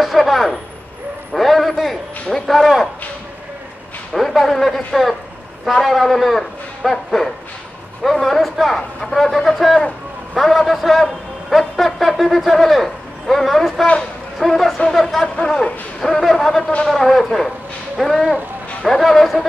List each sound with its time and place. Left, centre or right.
0.0 s vehicle: centre
1.3 s a sound: centre
4.1 s a man's voice: centre
15.2 s speech: centre
16.0 s a man's voice: centre